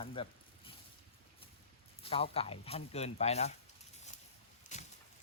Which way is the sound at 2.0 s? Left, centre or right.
Centre.